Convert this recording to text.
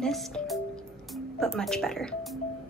But much better.